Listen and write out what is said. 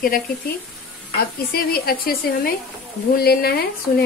के रखी थी। अब इसे भी अच्छे से हमें भून लेना है।